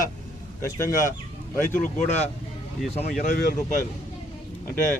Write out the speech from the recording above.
ఖచ్చితంగా రైతులకు కూడా ఈ సమయం 20,000 రూపాయలు అంటే.